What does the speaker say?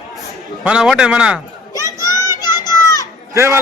म्हणा, मोठे म्हणा, जय.